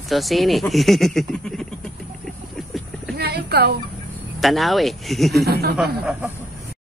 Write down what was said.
To sini. Nga ikaw. Tanawi.